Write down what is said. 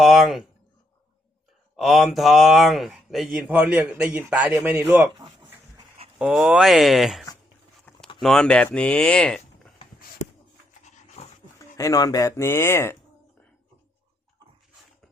อง ออมทอง ได้ยินพ่อเรียกได้ยินตาเรียกไหมนี่ลูก โอ้ย นอนแบบนี้ ให้นอนแบบนี้